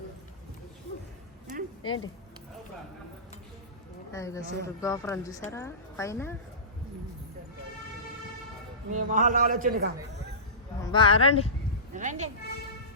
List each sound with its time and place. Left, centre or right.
1.8 s speech: left
4.1 s a woman's voice: centre
8.9 s a man's voice: right
10.9 s a woman's voice: centre
11.9 s a man's voice: centre